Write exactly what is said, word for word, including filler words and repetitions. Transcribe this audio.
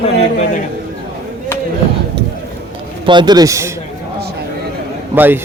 পঁয়ত্রিশ ভাই।